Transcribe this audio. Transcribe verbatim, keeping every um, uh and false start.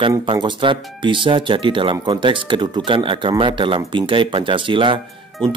Pangkostrad bisa jadi dalam konteks kedudukan agama dalam bingkai Pancasila untuk